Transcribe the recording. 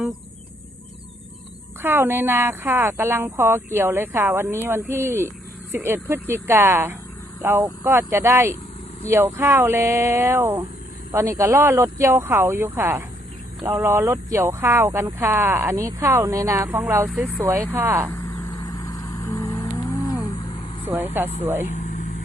ข้าวในนาค่ะกำลังพอเกี่ยวเลยค่ะ วันนี้วันที่ 11 พฤศจิกา เราก็จะได้เกี่ยวข้าวแล้ว ตอนนี้ก็รอรถเกี่ยวข้าวอยู่ค่ะ เรารอรถเกี่ยวข้าวกันค่ะ อันนี้ข้าวในนาของเราสวยๆค่ะ สวยค่ะสวย